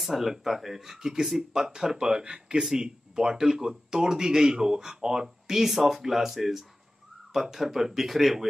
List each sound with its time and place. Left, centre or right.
0.0 s speech: centre